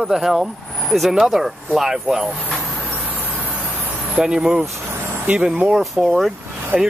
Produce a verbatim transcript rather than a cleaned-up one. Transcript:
Of the helm is another live well. Then you move even more forward and you're